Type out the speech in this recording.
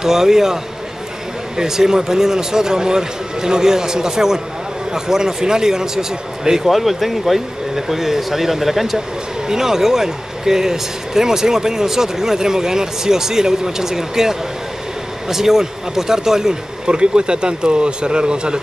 Todavía seguimos dependiendo de nosotros, vamos a ver, tenemos que ir a Santa Fe, bueno, a jugar una final y ganar sí o sí. ¿Le dijo algo el técnico ahí, después que salieron de la cancha? Y no, que bueno, que seguimos dependiendo de nosotros, el lunes tenemos que ganar sí o sí, es la última chance que nos queda. Así que bueno, apostar todo el lunes. ¿Por qué cuesta tanto cerrar, Gonzalo?